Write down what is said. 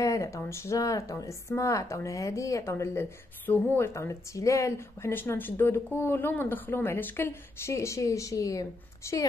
عطاونا الشجر، عطاونا السماء، عطاونا هادي، عطاونا السهول، عطاونا التلال. وحنا شنو نشدو هادو كلهم وندخلوهم على شكل شي.